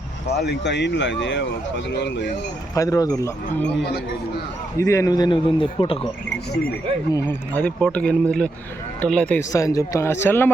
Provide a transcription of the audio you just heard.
పాలు ఇంకా ఈయనలా, ఇది ఒక 10 రోజులు అయింది. 10 రోజుల్లో. ఇది 8 8 ఉంది పూటకు. ఇస్తుంది. అది పూటకు 8 లీటర్లు అయితే ఇస్తాయని చెప్తాను. Cell number.